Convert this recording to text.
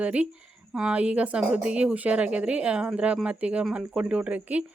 ರೀ. ಈಗ ಸಮೃದ್ಧಿಗೆ ಹುಷಾರಾಗ್ಯದ್ರಿ. ಅಂದ್ರೆ ಮತ್ತೀಗ ಮನ್ಕೊಂಡು ನೋಡ್ರಿ ಆಕಿ.